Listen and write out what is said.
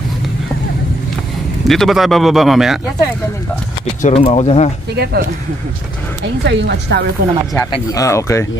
Dito ba tayo bababa mamaya? Yes sir, ganun po. Picture mo ako dyan ha. Sige po. Ayun sir, yung watchtower po ng mga Japanese. Ah, okay.